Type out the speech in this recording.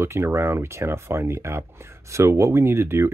Looking around, we cannot find the app. So what we need to do